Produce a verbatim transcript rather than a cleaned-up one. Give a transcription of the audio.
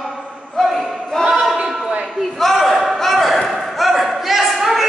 Roby, come. Good boy. Over, over, over. Yes, Roby.